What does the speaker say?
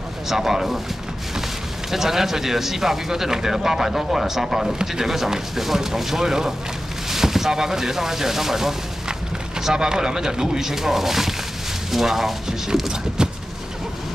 300就好。这餐厅找一个400几块，这两块800多块啦，300就，这块阁啥物？这块用吹就好。300块一个送来食，300块。300块人欲食鲈鱼切块无？有啊吼，谢谢。